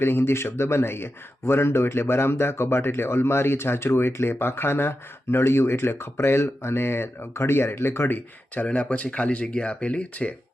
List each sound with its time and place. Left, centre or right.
0.0 s speech: left
8.6 s speech: centre